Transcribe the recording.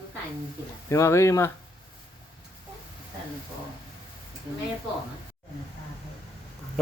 ဒီမှာဖေးဒီမှာ မဲပေါ့မှာ။